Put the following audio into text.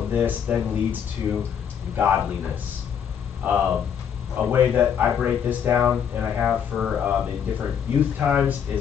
This then leads to godliness. A way that I break this down, and I have for in different youth times, is